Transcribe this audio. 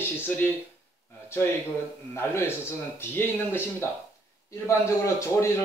시설이 저희 그 난로에 있어서는 뒤에 있는 것입니다. 일반적으로 조리를